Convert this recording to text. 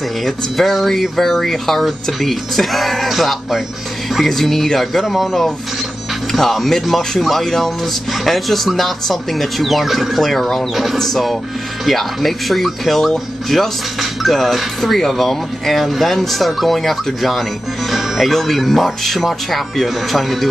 It's very, very hard to beat that way, because you need a good amount of mid-mushroom items, and it's just not something that you want to play around with. So yeah, make sure you kill just three of them, and then start going after Johnny, and you'll be much, much happier than trying to do